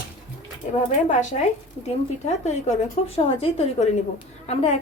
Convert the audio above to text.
এভাবে বাসায় ডিম পিঠা তৈরি করবেন, খুব সহজেই তৈরি করে নিব আমরা।